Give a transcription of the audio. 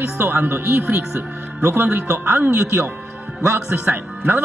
イスト &E フリークス、6番グリッドアン・ユキオ、ワークス久江、7